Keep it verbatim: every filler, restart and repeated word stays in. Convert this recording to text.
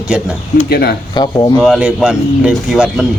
เจ็ดนะ หนึ่งเจ็ดอ่ะ ครับผม เพราะว่าเลขบ้านเลขที่วัดมัน